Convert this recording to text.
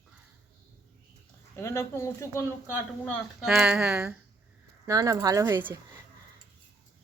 এখানটা একটু উঁচু করলে কাঠগুলো আটকা। হ্যাঁ হ্যাঁ, না না, ভালো হয়েছে।